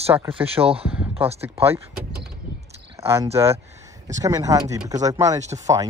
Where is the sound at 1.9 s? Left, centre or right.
Right.